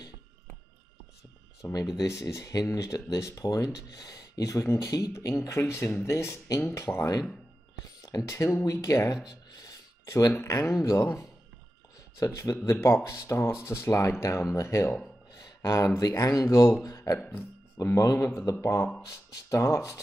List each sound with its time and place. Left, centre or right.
1.6 s speech: left
5.6 s speech: left
7.0 s speech: left
9.2 s a sound: left
10.0 s speech: left
12.5 s speech: left
12.8 s speech: left
15.3 s a sound: left
16.0 s speech: left